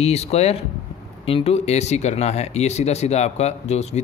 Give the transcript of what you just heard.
B square into AC करना है। ये सीधा सीधा आपका जो।